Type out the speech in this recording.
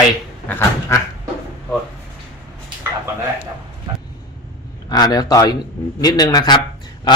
นะครับอ่ะโทษ ดับก่อนก็ได้ดับ เดี๋ยวต่ออีกนิดนึงนะครับ